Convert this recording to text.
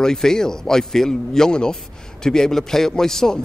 I feel young enough to be able to play with my son.